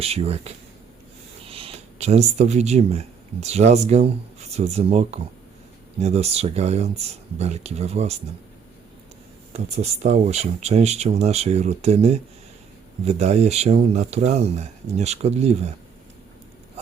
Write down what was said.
Posiłek. Często widzimy drzazgę w cudzym oku, nie dostrzegając belki we własnym. To, co stało się częścią naszej rutyny, wydaje się naturalne i nieszkodliwe.